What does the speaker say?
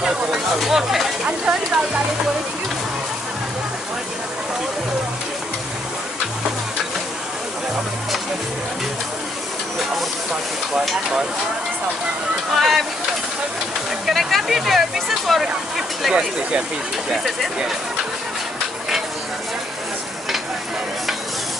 Okay. And turns out that it was Can I cut it pieces or keep it like this? Yes, please, yeah, pieces, yeah. Pieces, yeah? Yeah.